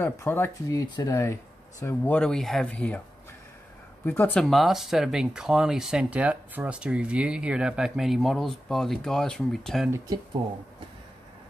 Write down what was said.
Product review today. So what do we have here? We've got some masks that have been kindly sent out for us to review here at Outback Matey Models by the guys from Return to Kitform.